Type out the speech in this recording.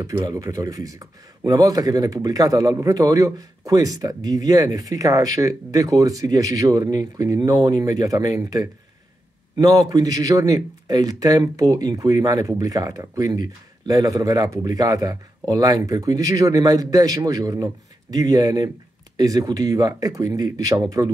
Più l'albo pretorio fisico. Una volta che viene pubblicata all'albo pretorio, questa diviene efficace decorsi 10 giorni, quindi non immediatamente. No, 15 giorni è il tempo in cui rimane pubblicata, quindi lei la troverà pubblicata online per 15 giorni, ma il decimo giorno diviene esecutiva e quindi, diciamo, produce.